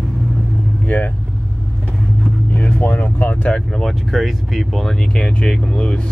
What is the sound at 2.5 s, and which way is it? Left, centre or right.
Speech, left.